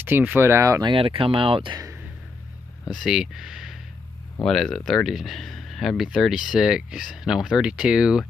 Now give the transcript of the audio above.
16 foot out, and I got to come out, let's see, what is it, 30, that'd be 36, no, 32.